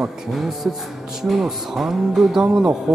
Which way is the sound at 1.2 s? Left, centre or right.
Centre.